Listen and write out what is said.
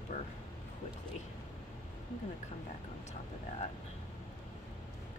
Quickly. I'm going to come back on top of that.